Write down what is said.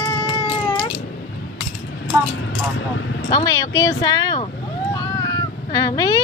Con mèo kêu sao? À mẹ.